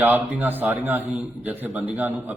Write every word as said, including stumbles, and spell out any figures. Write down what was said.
پنجاب دیاں ساریاں ہی جتھے بندیاں نوں۔